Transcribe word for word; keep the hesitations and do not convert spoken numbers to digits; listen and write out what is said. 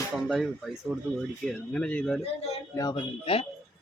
സ്വന്തമായി പൈസ കൊടുത്ത് മേടിക്കുക, അങ്ങനെ ചെയ്താലും ലാഭം തന്നെ. ഏ.